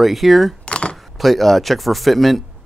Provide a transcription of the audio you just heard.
Right here, check for fitment.